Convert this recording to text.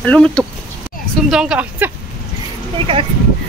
A lum lutuk. Sumdawng ka ang chiah. Hei ka.